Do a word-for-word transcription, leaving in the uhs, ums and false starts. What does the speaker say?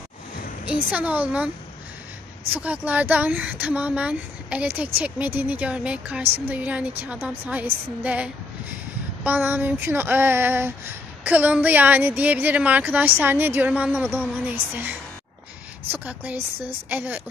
İnsanoğlunun sokaklardan tamamen ele tek çekmediğini görmek karşımda yürüyen iki adam sayesinde bana mümkün e, kılındı yani diyebilirim arkadaşlar. Ne diyorum anlamadım ama neyse. Sokaklar ıssız, eve.